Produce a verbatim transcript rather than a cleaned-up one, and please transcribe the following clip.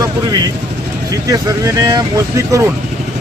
पूर्वी जिथे सर्वेने मोजणी करून.